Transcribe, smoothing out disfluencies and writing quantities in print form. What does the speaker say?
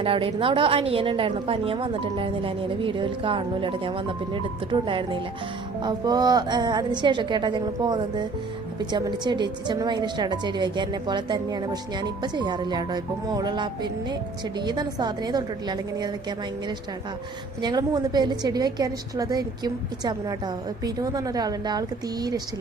അവിടെ ഇരുന്ന് അവിടെ അനിയനുണ്ടായിരുന്നു. അപ്പോൾ അനിയൻ വന്നിട്ടുണ്ടായിരുന്നില്ല. അനിയനെ വീഡിയോയിൽ കാണുന്നില്ല കേട്ടോ. ഞാൻ വന്ന പിന്നെ എടുത്തിട്ടുണ്ടായിരുന്നില്ല. അപ്പോൾ അതിന് ശേഷം കേട്ടാ ഞങ്ങൾ പോകുന്നത്. അപ്പോൾ ഇച്ചമ്മന്റെ ചെടി, ഇച്ചമ്മന് ഭയങ്കര ഇഷ്ടമാണ് ചെടി വയ്ക്കാൻ, എന്നെ പോലെ തന്നെയാണ്. പക്ഷെ ഞാനിപ്പോൾ ചെയ്യാറില്ല കേട്ടോ. ഇപ്പോൾ മോളുള്ള പിന്നെ ചെടി തന്നെ സാധനമേ തൊട്ടിട്ടില്ല. അല്ലെങ്കിൽ എനിക്ക് അത് വെക്കാൻ ഭയങ്കര ഇഷ്ടമാണ് കേട്ടോ. അപ്പോൾ ഞങ്ങൾ 3 പേരിൽ ചെടി വയ്ക്കാൻ ഇഷ്ടമുള്ളത് എനിക്കും ഇച്ചമ്മനും കേട്ടോ. പിനു എന്ന് പറഞ്ഞ ഒരാളുണ്ട്, ആൾക്ക് തീരെ ഇഷ്ടമില്ല.